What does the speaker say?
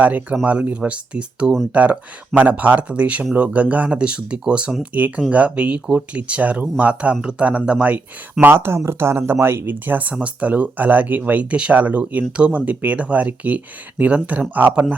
కార్యక్రమాలు నిర్వర్తిస్తూ ఉంటారు. మన భారతదేశంలో గంగానది శుద్ధి కోసం ఏకంగా 1000 కోట్లు ఇచ్చారు మాతా అమృతానందమయి. మాతా అమృతానందమయి విద్యా సంస్థలు అలాగే వైద్యశాలలు ఎంతోమంది పేదవారికి నిరంతరం ఆపన్న.